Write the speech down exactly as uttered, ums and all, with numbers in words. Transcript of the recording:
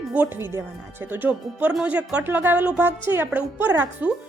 ગોઠવી દેવાના છે. તો જો ઉપરનો જે કટ લગાવેલો ભાગ છે એ આપણે ઉપર રાખશું.